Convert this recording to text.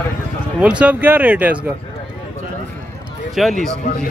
मौलवी साहब, क्या रेट है इसका? 40 जी।